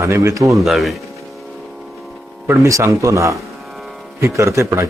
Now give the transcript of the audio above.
वितळून जावे. पण मी सांगतो ना, ही करतेपणाची.